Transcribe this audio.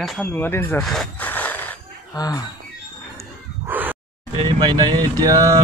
सान्दुङा डेन्जार। এই মাইনাই এতিয়া।